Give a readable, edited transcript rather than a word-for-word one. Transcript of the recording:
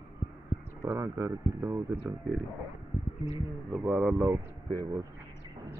پراں کر کے لاؤ تے لگے جی۔ دوبارہ لاؤ فیمس۔